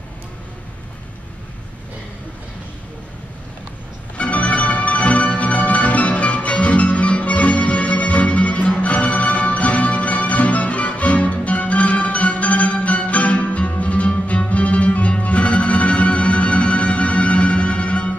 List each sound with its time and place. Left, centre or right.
4.2 s music: left